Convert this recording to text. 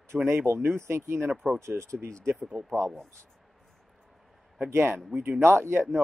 to enable new thinking and approaches to these difficult problems. Again, we do not yet know.